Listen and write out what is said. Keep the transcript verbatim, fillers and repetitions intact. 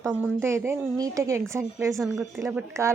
ಮುಂದೆ ಇದೆ. ನೀಟಾಗಿ ಎಕ್ಸಾಕ್ಟ್ ಪ್ಲೇಸ್ ಅಂತ ಗೊತ್ತಿಲ್ಲ, ಬಟ್ ಕಾರ್.